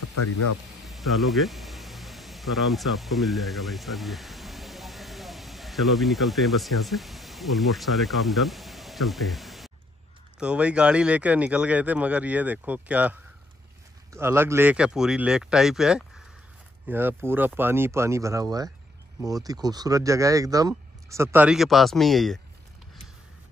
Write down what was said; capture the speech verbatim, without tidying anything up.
सत्तारी में आप डालोगे तो आराम से आपको मिल जाएगा भाई साहब ये। चलो अभी निकलते हैं बस यहाँ से, ऑलमोस्ट सारे काम डन, चलते हैं। तो भाई गाड़ी लेकर निकल गए थे, मगर ये देखो क्या अलग लेक है, पूरी लेक टाइप है। यहाँ पूरा पानी पानी भरा हुआ है, बहुत ही खूबसूरत जगह है, एकदम सत्तारी के पास में ही है ये।